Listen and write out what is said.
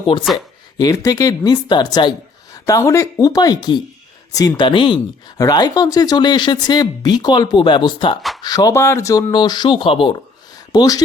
করছে। এর থেকে নিস্তার চাই, তাহলে উপায় কি? চিন্তা নেই, রায়গঞ্জে চলে এসেছে বিকল্প ব্যবস্থা। সবার জন্য সুখবর। পশ্চিম।